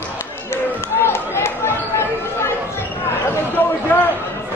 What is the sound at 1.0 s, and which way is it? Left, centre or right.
Chatter, left.